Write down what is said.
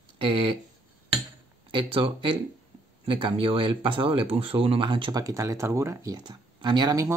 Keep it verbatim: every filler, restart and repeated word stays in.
Eh, esto él le cambió el pasador, le puso uno más ancho para quitarle esta holgura y ya está. A mí ahora mismo.